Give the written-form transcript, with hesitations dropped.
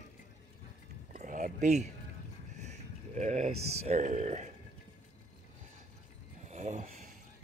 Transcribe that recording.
Rod B. Yes, sir.